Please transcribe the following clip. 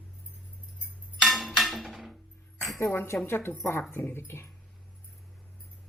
ಮತ್ತು ಒಂದು ಚಮಚ ತುಪ್ಪ ಹಾಕ್ತೀನಿ ಇದಕ್ಕೆ.